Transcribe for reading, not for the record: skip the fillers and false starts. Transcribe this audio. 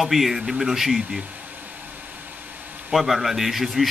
Nemmeno citi. Poi parlate di Je suis.